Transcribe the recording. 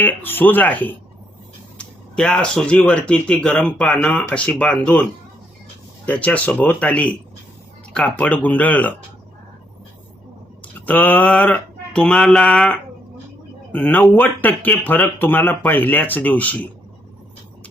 सूज आहे त्या सुजीवरती ती गरम पानं अशी बांधून त्याच्या सभोवताली कापड गुंडळलं तर तुम्हाला 90% फरक तुम्हाला पहिल्याच दिवशी.